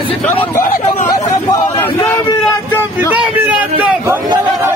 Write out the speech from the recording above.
ఇదే మీ రాజ్యం, ఇదే మీ రాజ్యం.